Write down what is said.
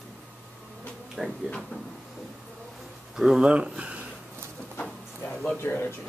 Thank you. Prove it. Yeah, I loved your energy.